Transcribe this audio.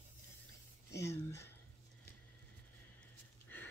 And